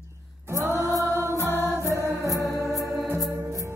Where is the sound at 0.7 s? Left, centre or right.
Left.